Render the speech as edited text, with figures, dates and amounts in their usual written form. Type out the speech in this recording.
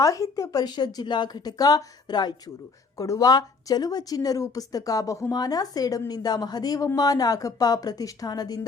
ಸಾಹಿತ್ಯ ಪರಿಷತ್ ಜಿಲ್ಲಾ ಘಟಕ ರಾಯಚೂರು ಕೊಡುವ ಚಲುವ ಚಿನ್ನರು ಪುಸ್ತಕ ಬಹುಮಾನ ಸೇಡಂನಿಂದ ಮಹದೇವಮ್ಮ ನಾಗಪ್ಪ ಪ್ರತಿಷ್ಠಾನದಿಂದ.